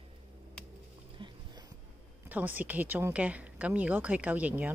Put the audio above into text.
同時期種嘅，咁如果佢夠營養。